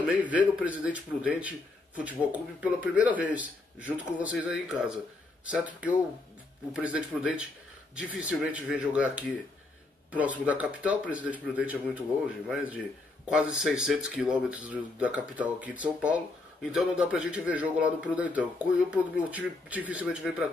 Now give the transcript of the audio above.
Também ver o Presidente Prudente Futebol Clube pela primeira vez, junto com vocês aí em casa, certo? Porque o Presidente Prudente dificilmente vem jogar aqui próximo da capital. O Presidente Prudente é muito longe, mais de quase 600 quilômetros da capital aqui de São Paulo. Então não dá pra gente ver jogo lá no Prudentão. O time dificilmente vem pra